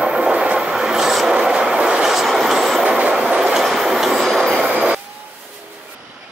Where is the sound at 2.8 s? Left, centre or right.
Centre.